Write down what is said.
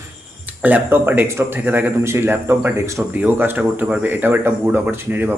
Laptop বা desktop থেকে থাকে, তুমি সেই ল্যাপটপ বা ডেস্কটপ দিয়েও কাজটা করতে পারবে। এটাও একটা গুড অপরচুনিটি বা।